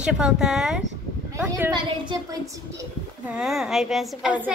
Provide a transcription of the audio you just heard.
Paltar. Bax Benim balaca bacım. Hə, ay bənsi balaca.